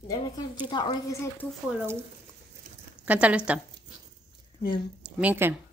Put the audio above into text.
Dame cantita, que tu follow. ¿Qué tal está? Bien. ¿Bien qué?